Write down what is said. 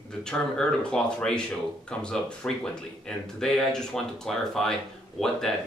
The term air to cloth ratio comes up frequently, and today I just want to clarify what that